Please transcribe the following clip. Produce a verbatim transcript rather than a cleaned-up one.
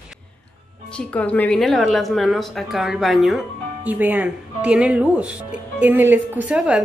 Chicos, me vine a lavar las manos acá al baño y vean, tiene luz. En el excusado.